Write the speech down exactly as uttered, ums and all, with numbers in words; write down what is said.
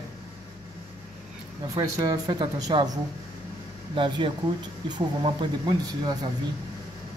Mes frères et sœurs, faites attention à vous. La vie est courte, il faut vraiment prendre de bonnes décisions dans sa vie.